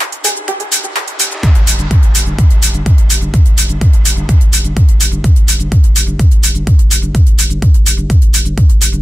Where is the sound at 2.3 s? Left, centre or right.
Centre.